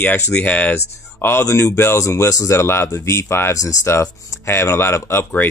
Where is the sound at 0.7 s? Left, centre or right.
Left.